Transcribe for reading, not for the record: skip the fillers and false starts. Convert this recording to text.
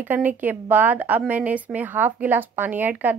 करने के बाद अब मैंने इसमें हाफ गिलास पानी ऐड कर।